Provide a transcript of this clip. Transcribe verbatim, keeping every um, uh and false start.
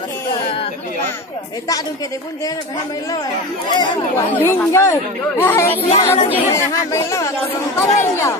Eh tak dong kede pun dia hamai lo. Bingo. Hamai lo.